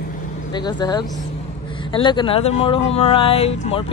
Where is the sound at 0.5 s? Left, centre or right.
Centre.